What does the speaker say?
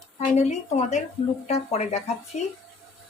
Finally তোমাদের লুকটা পরে দেখাচ্ছি।